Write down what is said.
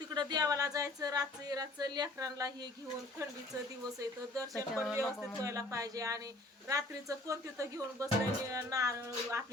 तिकडं देवाला जायचं रातचं रातचं लेकरांना हे घेऊन, थंडीचं दिवस आहे तर दर्शन पण व्यवस्थित व्हायला पाहिजे. आणि रात्रीचं कोण तिथं घेऊन बसलंय नारळ आपल्या.